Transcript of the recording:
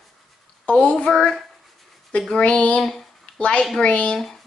Over the green, light green.